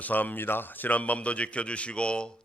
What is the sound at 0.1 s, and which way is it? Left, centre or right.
A man's voice, left.